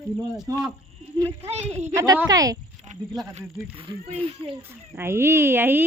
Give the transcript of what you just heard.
हातात काय? आई आई.